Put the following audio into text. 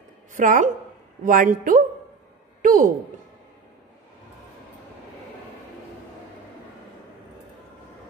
From 1 to 2.